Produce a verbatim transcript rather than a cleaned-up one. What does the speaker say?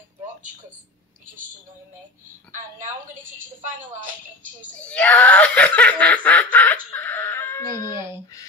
Watch, because you're just annoying me. And now I'm going to teach you the final line in two seconds. Yeah! Lady A.